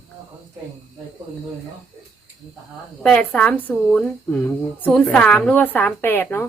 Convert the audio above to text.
คนเก่งได้ปืนด้วยเนาะเป็นทหาร 830 อืม 03หรือว่า38เนาะ